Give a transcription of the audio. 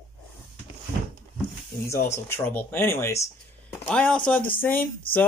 And he's also trouble. Anyways, I also have the same, so